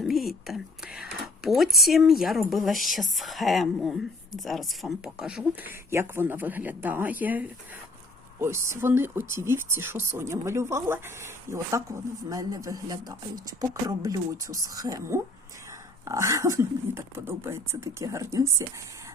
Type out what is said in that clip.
Розумієте? Потім я робила ще схему. Зараз вам покажу, як вона виглядає. Ось вони, оті вівці, що Соня малювала, і отак вони в мене виглядають. Поки роблю цю схему, вона мені так подобається, такі гарнюсі.